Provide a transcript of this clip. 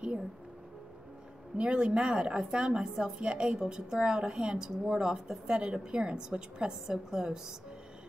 Here. Nearly mad, I found myself yet able to throw out a hand to ward off the fetid appearance which pressed so close.